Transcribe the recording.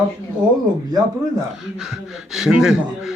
Oğlum yapın da. Şimdi Durma.